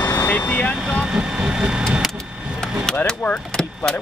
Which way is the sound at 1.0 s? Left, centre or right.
Centre.